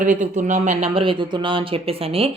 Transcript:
వెతుకుతున్నాం, number వెతుకుతున్నాం అని చెప్పేసి అని.